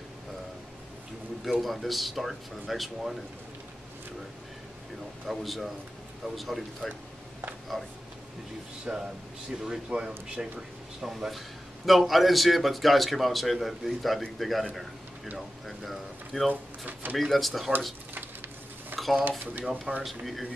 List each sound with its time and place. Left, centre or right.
1.4 s a man's voice: centre
5.2 s a man's voice: centre
8.9 s speech: right
11.0 s a man's voice: centre
16.8 s speech: right
17.2 s a man's voice: centre
18.9 s a sound: centre
20.0 s a man's voice: centre